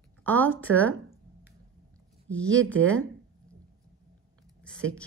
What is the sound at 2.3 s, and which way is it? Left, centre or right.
Speech, centre.